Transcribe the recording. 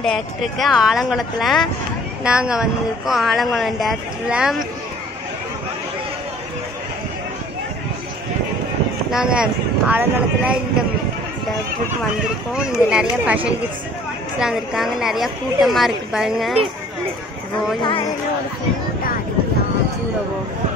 டேரக்டருக்கு ஆலங்குளத்தில் நாங்கள் வந்திருக்கோம். ஆலங்குளம் டேரக்டரில் நாங்கள் ஆலங்குளத்தில் இந்த டேரக்டருக்கு வந்திருக்கோம். இங்கே நிறையா ஃபேஷன் கிட்ஸ்லாம் வந்திருக்காங்க. நிறையா கூட்டமாக இருக்குது பாருங்கள்.